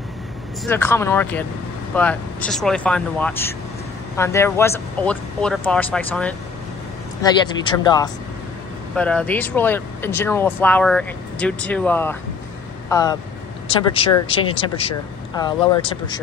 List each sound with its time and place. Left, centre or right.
0.7 s speech: centre